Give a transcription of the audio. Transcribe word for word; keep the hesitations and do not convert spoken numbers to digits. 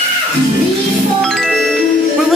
We